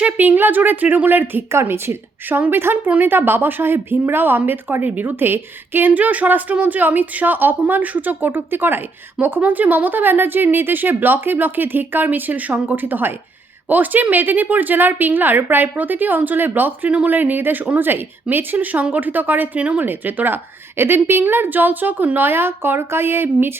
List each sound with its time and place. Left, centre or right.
0.0 s a woman's voice: right
19.8 s a woman's voice: right